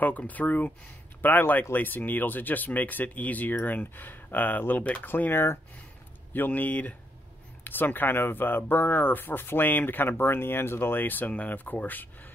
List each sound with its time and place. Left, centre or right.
0.3 s speech: left
5.0 s speech: left
6.3 s speech: left